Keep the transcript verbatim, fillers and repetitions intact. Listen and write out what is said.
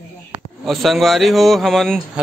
और संगवारी हो हमन।